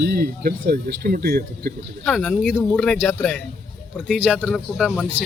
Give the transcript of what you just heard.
ಈ ಕೆಲಸ ಎಷ್ಟು ಮಟ್ಟಿಗೆ ತೃಪ್ತಿ ಕೊಟ್ಟಿದೆ? ನನಗಿದು ಮೂರನೇ ಜಾತ್ರೆ. ಪ್ರತಿ ಜಾತ್ರೆನೂ ಕೂಡ ಮನಸ್ಸು.